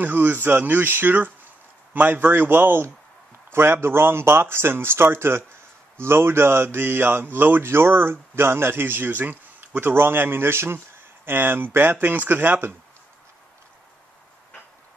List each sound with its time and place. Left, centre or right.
0.0 s speech: right
9.8 s speech: right